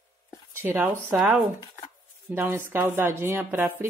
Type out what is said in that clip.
Tirar o sal, dar uma escaldadinha para fritar.